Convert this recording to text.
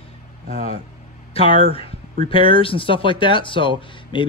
Car repairs and stuff like that. So maybe